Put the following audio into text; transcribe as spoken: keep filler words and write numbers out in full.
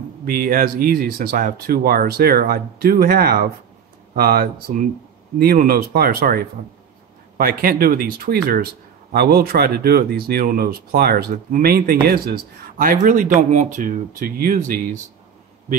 Be as easy since I have two wires there. I do have uh, some needle nose pliers. Sorry, if I, if I can't do it with these tweezers, I will try to do it with these needle nose pliers. The main thing is, is I really don't want to, to use these.